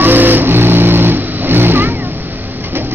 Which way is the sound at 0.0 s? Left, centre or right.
Right.